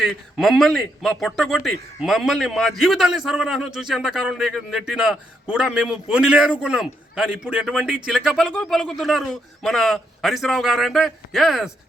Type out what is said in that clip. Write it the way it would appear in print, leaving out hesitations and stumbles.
మమ్మల్ని మా పొట్టగొట్టి మమ్మల్ని మా జీవితాన్ని సర్వనాశనం చూసి అంధకారం నెట్టినా కూడా మేము పోనీలే అనుకున్నాం. కానీ ఇప్పుడు ఎటువంటి చిలక పలుకులు పలుకుతున్నారు మన హరీశ్రావు గారు అంటే, ఎస్.